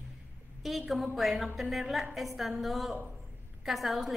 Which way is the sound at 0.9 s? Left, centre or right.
Centre.